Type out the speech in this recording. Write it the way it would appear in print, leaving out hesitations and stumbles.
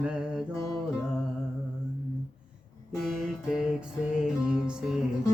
Dolan, bir tek seni sevdim.